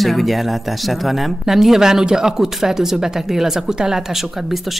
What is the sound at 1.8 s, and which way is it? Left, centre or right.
Speech, centre.